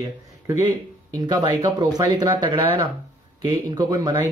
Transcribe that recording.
है, क्योंकि इनका भाई का प्रोफाइल इतना तगड़ा है ना कि इनको कोई मना ही।